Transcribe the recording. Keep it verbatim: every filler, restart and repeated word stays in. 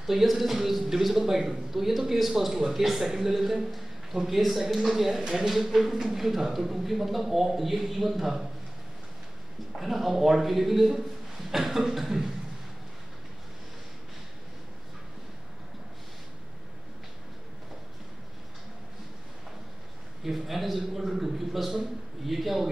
तो yes it is divisible by two. तो ये तो केस फर्स्ट हुआ, केस सेकंड ले लेते हैं। तो केस सेकंड में क्या है, n is equal to two q था, तो टू क्यू मतलब ये इवन था, है ना। अब ऑड के लिए भी ले लो। If n is equal to two q plus one, ये क्या हो गया?